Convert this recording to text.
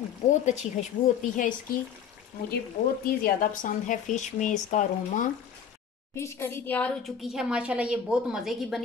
बहुत अच्छी खुशबू होती है इसकी, मुझे बहुत ही ज़्यादा पसंद है फ़िश में इसका aroma. Fish curry तैयार हो चुकी है माशाल्लाह, ये बहुत मज़े की बनी।